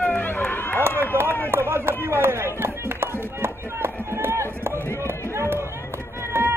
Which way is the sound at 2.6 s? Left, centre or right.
Right.